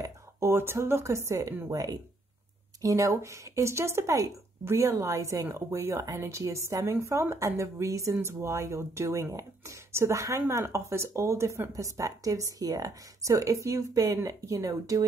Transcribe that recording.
Or to look a certain way. You know, it's just about realizing where your energy is stemming from and the reasons why you're doing it. So the Hangman offers all different perspectives here. So if you've been, you know, doing